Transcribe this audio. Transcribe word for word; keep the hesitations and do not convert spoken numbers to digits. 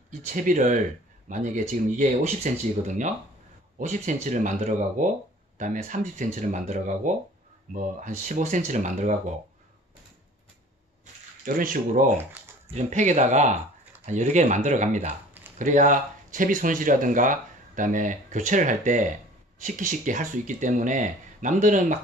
이 채비를 만약에 지금 이게 오십 센티미터거든요. 오십 센티미터를 만들어 가고, 그 다음에 삼십 센티미터를 만들어 가고, 뭐 한 십오 센티미터를 만들어 가고, 이런 식으로 이런 팩에다가 한 여러 개 만들어 갑니다. 그래야 채비 손실이라든가 그 다음에 교체를 할 때 쉽게 쉽게 할 수 있기 때문에, 남들은 막